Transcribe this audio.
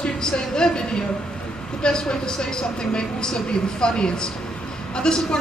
Students say in their video, the best way to say something may also be the funniest. And this is one